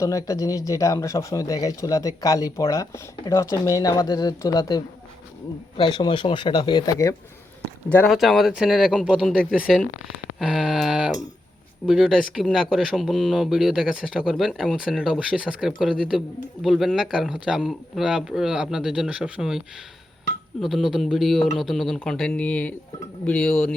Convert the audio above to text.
একটা জিনিস যেটা আমরা সবসময় দেখাই, চুলাতে কালি পড়া। এটা হচ্ছে মেইন, আমাদের চুলাতে প্রায় সময় সমস্যাটা হয়ে থাকে। যারা হচ্ছে আমাদের চ্যানেল এখন প্রথম দেখতেছেন, ভিডিওটা স্কিপ না করে সম্পূর্ণ ভিডিও দেখার চেষ্টা করবেন এবং চ্যানেলটা অবশ্যই সাবস্ক্রাইব করে দিতে বলবেন না, কারণ হচ্ছে আমরা আপনাদের জন্য সবসময় নতুন নতুন ভিডিও, নতুন নতুন কন্টেন্ট নিয়ে ভিডিও।